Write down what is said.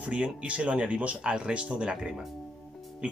Fríen y se lo añadimos al resto de la crema. Y